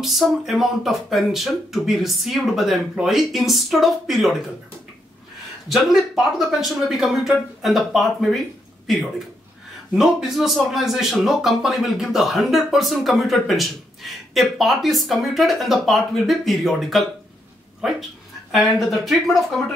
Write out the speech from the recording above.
Sum amount of pension to be received by the employee instead of periodical payment. Generally, part of the pension may be commuted and the part may be periodical. No business organization, no company will give the 100% commuted pension. A part is commuted and the part will be periodical, right? And the treatment of commuted